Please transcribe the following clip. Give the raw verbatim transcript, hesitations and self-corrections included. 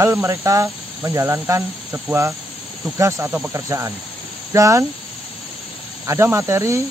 Mereka menjalankan sebuah tugas atau pekerjaan. Dan ada materi.